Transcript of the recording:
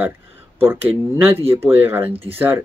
Porque nadie puede garantizar.